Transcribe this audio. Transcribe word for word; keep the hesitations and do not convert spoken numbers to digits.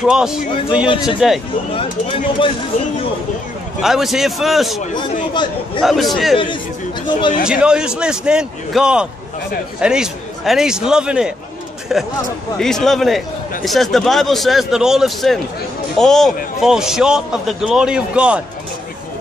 Cross for you today. I was here first. I was here. Do you know who's listening? God. And he's and he's loving it. He's loving it. He says the Bible says that all have sinned. All fall short of the glory of God.